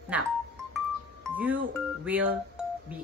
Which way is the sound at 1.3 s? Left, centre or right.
Centre.